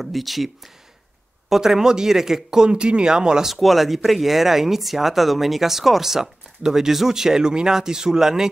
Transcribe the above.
Potremmo dire che continuiamo la scuola di preghiera iniziata domenica scorsa, dove Gesù ci ha illuminati sulla